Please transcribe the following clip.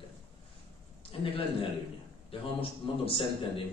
Ennek lenne előnye. De ha most mondom Szentendrén